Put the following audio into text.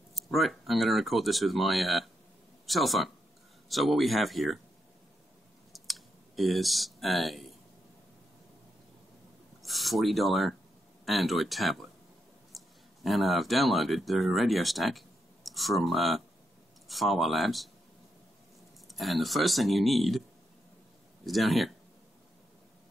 Right, I'm going to record this with my cell phone. So what we have here is a $40 Android tablet. And I've downloaded the radio stack from Fawa Labs. And the first thing you need is down here.